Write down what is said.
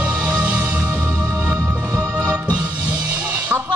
Apa.